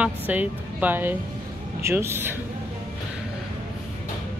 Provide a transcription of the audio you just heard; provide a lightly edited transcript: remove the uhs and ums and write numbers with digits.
Say buy juice.